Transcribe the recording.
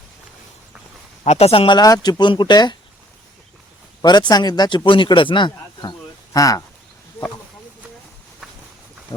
आता सांग मला, चिपळूण कुठे आहे? परत सांग एकदा, चिपळूण इकडंच ना? हां.